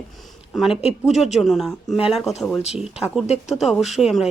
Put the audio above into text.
মানে এই পুজোর জন্য না, মেলার কথা বলছি। ঠাকুর দেখতে তো অবশ্যই আমরা।